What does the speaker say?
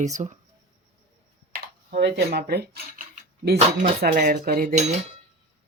હવે તેમાં આપણે બેઝિક મસાલા એડ કરી દઈએ.